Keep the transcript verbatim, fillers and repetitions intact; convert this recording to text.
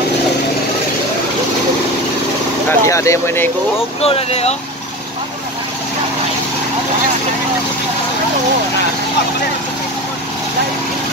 Kaya di mo nego. Ugno na di oh.